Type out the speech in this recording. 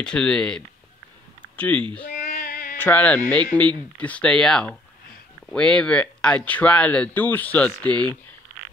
Today. Jeez. Try to make me stay out. Whenever I try to do something.